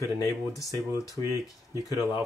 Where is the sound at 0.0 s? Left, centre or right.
Left.